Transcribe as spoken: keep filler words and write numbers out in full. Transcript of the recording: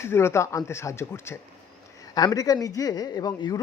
স্থিতিশীলতা আনতে সাহায্য করছে। আমেরিকা নিজে এবং ইউরোপ।